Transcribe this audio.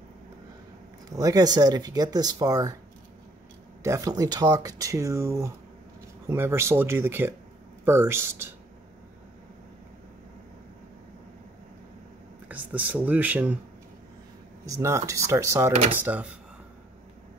So like I said, if you get this far, definitely talk to whomever sold you the kit first, because the solution is not to start soldering stuff.